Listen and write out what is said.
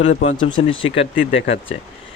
পঞ্চম শ্রেণীর শিক্ষার্থী দেখাচ্ছে।